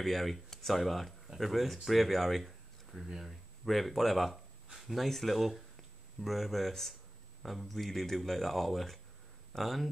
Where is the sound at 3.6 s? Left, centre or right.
Centre.